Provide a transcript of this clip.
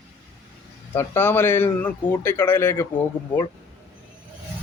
തട്ടാമലയിൽ നിന്നും കൂട്ടിക്കടയിലേക്ക് പോകുമ്പോൾ.